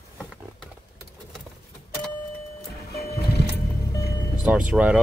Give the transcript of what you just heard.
Starts right up.